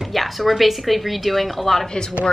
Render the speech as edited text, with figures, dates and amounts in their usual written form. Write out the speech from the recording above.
Yeah, so we're basically redoing a lot of his work.